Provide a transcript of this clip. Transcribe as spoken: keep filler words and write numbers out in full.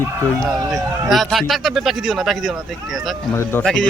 নৃত্যই হ্যাঁ, থাক থাক থাক, বাকি দিও না, বাকি দিও না, ঠিক আছে, থাক। আমাদের দর্শক। বাকি।